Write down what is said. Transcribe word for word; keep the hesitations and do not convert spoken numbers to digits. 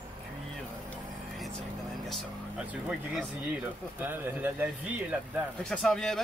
Cuir, euh, direct de même que ça. Ah, tu le vois grésiller, là. Hein, la, la vie est là-dedans. Fait que ça sent bien.